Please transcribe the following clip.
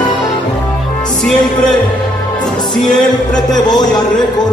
Siempre, siempre te voy a recordar.